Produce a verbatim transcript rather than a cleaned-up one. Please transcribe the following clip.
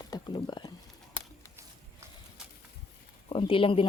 Takluban. Konti lang din.